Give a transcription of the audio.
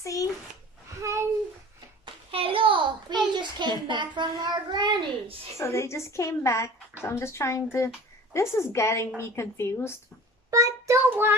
See? Hello. We just came back from our granny's. So they just came back. So I'm just trying to... This is getting me confused. But don't worry.